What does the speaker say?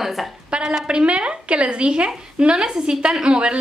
Comenzar. Para la primera que les dije, no necesitan mover.